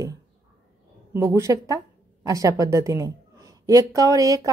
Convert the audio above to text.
बघू शकता अशा पद्धतीने एकावर एक.